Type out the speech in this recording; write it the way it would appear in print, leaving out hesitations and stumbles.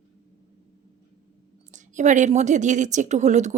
এবার এর মধ্যে দিয়ে দিচ্ছি একটু হলুদ।